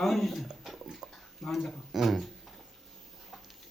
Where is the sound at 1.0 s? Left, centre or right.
Centre.